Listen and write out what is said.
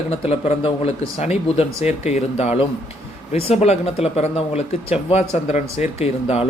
லக்னத்தில் பிறந்தவங்களுக்கு சனி புதன் சேர்க்கை இருந்தாலும், ரிஷப லக்னத்தில் பிறந்தவங்களுக்கு செவ்வாய் சந்திரன் சேர்க்கை இருந்தாலும்.